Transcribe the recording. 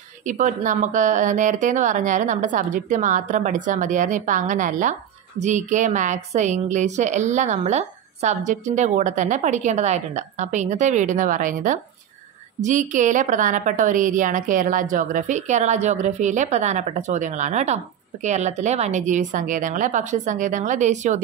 ഇപ്പോൾ നമുക്ക് നേരത്തെ എന്ന് പറഞ്ഞാൽ നമ്മുടെ സബ്ജക്റ്റ് മാത്രം പഠിച്ചാൽ മതിയായിരുന്നു. ഇപ്പോൾ അങ്ങനെയല്ല, GK, maths, English എല്ലാം നമ്മൾ സബ്ജക്റ്റിന്റെ കൂടെ തന്നെ പഠിക്കേണ്ടതായിട്ടുണ്ട്. അപ്പോൾ ഇന്നത്തെ വീഡിയോ എന്ന് പറയുന്നത് GKയിലെ പ്രധാനപ്പെട്ട ഒരു ഏരിയയാണ് കേരള ജോഗ്രഫി. കേരള ജോഗ്രഫിയിലെ പ്രധാനപ്പെട്ട ചോദ്യങ്ങളാണ് കേട്ടോ. ഇപ്പോൾ കേരളത്തിലെ വന്യജീവി സങ്കേതങ്ങളെ, പക്ഷി സങ്കേതങ്ങളെ, ദേശീയ